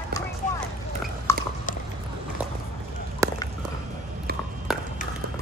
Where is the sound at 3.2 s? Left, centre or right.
Centre.